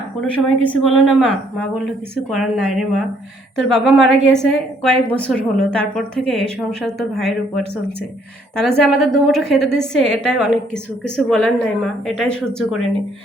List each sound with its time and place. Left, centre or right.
0.2 s a woman's voice: centre